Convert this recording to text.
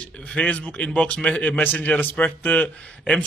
Face book in box messengers پٮ۪ٹھ، تہٕ أمۍ۔